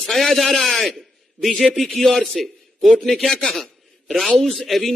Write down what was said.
फंसाया जा रहा है बीजेपी की ओर से। कोर्ट ने क्या कहा? राउज एवेन्यू।